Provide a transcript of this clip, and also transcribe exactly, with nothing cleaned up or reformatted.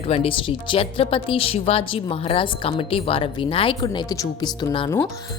అటువంటి శ్రీ ఛత్రపతి శివాజీ మహారాజ్ కమిటీ వారి వినాయకుడిని అయితే చూపిస్తున్నాను.